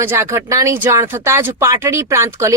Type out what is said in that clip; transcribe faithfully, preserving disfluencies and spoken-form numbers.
આ ઘટનાની જાણ થતાં જ પાટડી પ્રાંત.